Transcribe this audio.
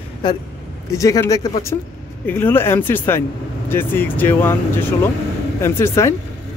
আর এই যে এখানে দেখতে পাচ্ছেন এগুলি হলো এমসির sign, J6, J1, J16 এমসির sign.